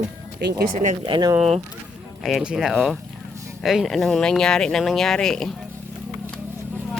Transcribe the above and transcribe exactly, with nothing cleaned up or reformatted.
Thank you sa nag, ano, ayan sila, oh. Ay, anong nangyari, nang nangyari?